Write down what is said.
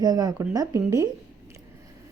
కాకుండా పిండి.